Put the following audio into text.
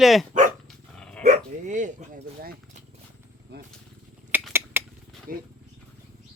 เลย เอ๊ะไม่เป็นไร มา เอ๊ะ